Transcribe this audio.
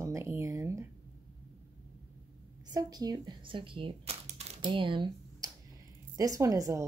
On the end. So cute, so cute. Then this one is a